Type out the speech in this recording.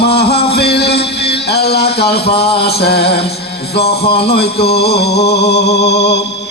মাহফিল এলাকার পাশে যখন হইতো।